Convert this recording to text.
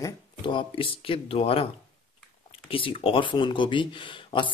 तो आप इसके द्वारा किसी और फ़ोन को भी।